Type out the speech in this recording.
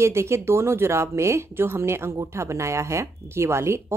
ये देखिए दोनों जुराब में जो हमने अंगूठा बनाया है ये वाली।